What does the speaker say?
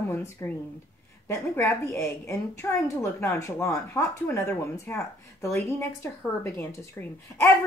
Someone screamed. Bentley grabbed the egg and, trying to look nonchalant, hopped to another woman's hat. The lady next to her began to scream.